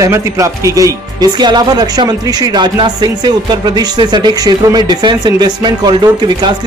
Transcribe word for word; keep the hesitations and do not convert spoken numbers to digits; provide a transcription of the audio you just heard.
सहमति प्राप्त की गई। इसके अलावा रक्षा मंत्री श्री राजनाथ सिंह से उत्तर प्रदेश से सटे क्षेत्रों में defence investment corridor के विकास की।